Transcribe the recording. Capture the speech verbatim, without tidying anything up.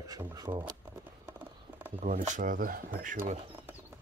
Before we go any further, make sure.